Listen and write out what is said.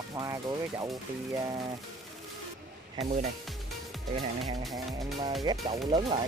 Hoa của cái chậu phi 20 này thì hàng em ghép chậu lớn lại.